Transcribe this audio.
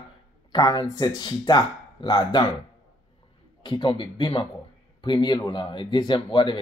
47 chita ladan l. Ki tonbe bim ankò. Premye lo lan, dezyèm, whatever.